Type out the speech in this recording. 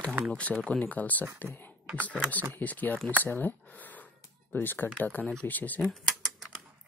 तो हम लोग सेल को निकाल सकते हैं इस तरह से। इसकी अपनी सेल है तो इसका ढक्कन है पीछे से।